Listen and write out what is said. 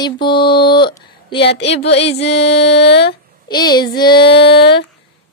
Ibu. Lihat Ibu Izu. Izu.